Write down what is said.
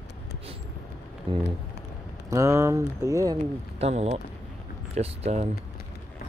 But yeah, I haven't done a lot. Just.